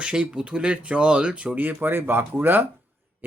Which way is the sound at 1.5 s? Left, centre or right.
Right.